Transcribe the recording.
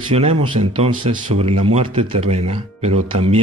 Reflexionemos entonces sobre la muerte terrena, pero también